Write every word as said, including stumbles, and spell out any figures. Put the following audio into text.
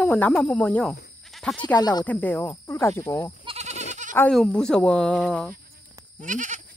나만 보면요, 박치기 하려고 덤벼요. 뿔 가지고. 아유, 무서워. 응?